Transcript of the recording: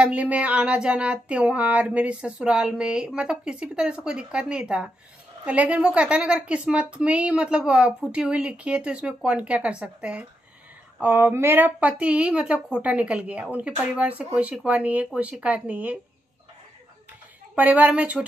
Family में आना जाना, त्योहार, मेरे ससुराल में, मतलब किसी भी तरह से कोई दिक्कत नहीं था। लेकिन वो कहता है ना, अगर किस्मत में ही मतलब फूटी हुई लिखी है तो इसमें कौन क्या कर सकते हैं। और मेरा पति ही मतलब खोटा निकल गया। उनके परिवार से कोई शिकवा नहीं है, कोई शिकायत नहीं है। परिवार में छोटे।